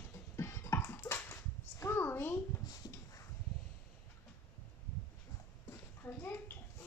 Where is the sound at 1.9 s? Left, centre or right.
Left.